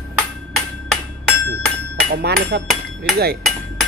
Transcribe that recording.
พอประมาณนะครับ เรื่อยๆ